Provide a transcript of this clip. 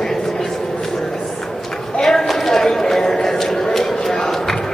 Customer service. Everybody there does a great job.